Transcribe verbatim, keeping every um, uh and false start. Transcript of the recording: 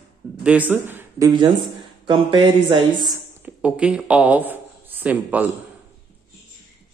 This divisions comparisons, okay, of simple.